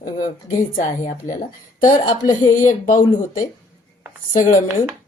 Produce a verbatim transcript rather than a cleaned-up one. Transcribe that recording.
घ्यायचं आहे आपल्याला. तर आपलं हे एक बाऊल होते सगळं मिळून.